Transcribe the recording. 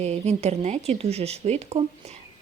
В інтернеті дуже швидко.